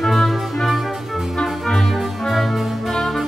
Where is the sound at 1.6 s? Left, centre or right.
Centre.